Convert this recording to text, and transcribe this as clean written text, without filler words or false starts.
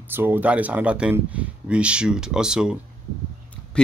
So that is another thing we should also pay.